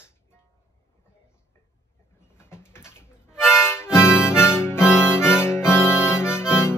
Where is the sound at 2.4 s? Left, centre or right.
Left.